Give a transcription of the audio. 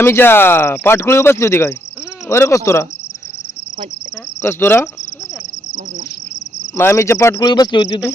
मामीच्या पाटकुळी बसली होती काय? बरं, कस्तुरा कस्तुरा, मामीच्या पाटकुळी बसली होती तू.